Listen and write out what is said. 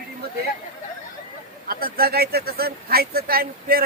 मध्ये आता जगायचं कसं आणि खायचं काय आणि.